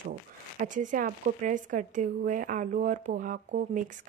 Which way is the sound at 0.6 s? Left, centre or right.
Right.